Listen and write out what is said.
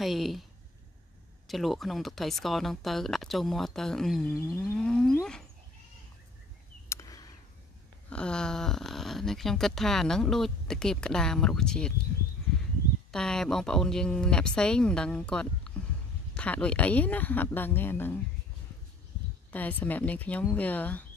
ហើយជ្រលក់ក្នុងទឹកត្រីស្ករហ្នឹងទៅដាក់ចូលមាត់ទៅអឺនៅខ្ញុំគិតថាអាហ្នឹងដូចតកៀបក្តាមរសជាតិតែបងប្អូនយើងអ្នកផ្សេងមិនដឹងគាត់ថាដូចអីណាអត់ដឹងទេអាហ្នឹងតែសម្រាប់នាងខ្ញុំវា។